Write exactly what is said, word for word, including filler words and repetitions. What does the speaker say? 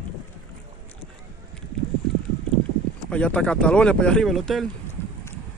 Allá está Catalonia, para allá arriba el hotel.